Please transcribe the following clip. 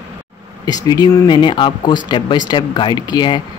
इस वीडियो में मैंने आपको step by step guide किया है।